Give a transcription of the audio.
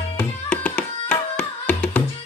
(no speech)